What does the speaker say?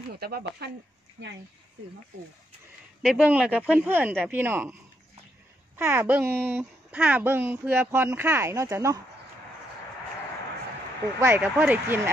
ฮู้แต่ว่าบักพันธุ์ใหญ่ซื้อมาปลูก ได้เบิ่งแล้วก็เพลินๆ จ้ะพี่น้อง พาเบิ่ง พาเบิ่งเพื่อผ่อนคลายเนาะจ้ะเนาะ ปลูกไว้ก็พอได้กิน